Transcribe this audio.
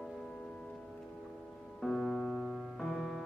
(no speech)